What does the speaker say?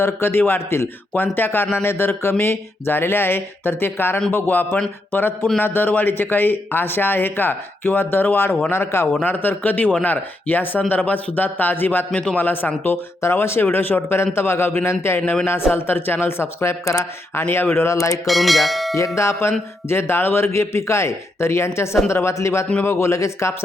दर कधी वाढतील, कोणत्या कारणाने दर कमी झालेले आहे, तर ते कारण बघू आपण. परत पुन्हा दरवाढीचे काही आशा आहे का किंवा दरवाढ होणार का, होणार तर कधी होणार, या संदर्भात सुद्धा ताजी बातमी तुम्हाला सांगतो. तर अवश्य व्हिडिओ शेवटपर्यंत बघा. विनंती आहे, नवीन असाल तर चॅनल सबस्क्राईब करा आणि या व्हिडिओला लाईक करून घ्या. एकदा आपण जे डाळवर्गीय पिकं आहे तर यांच्या संदर्भातली बातमी बघू. लगेच कापसा.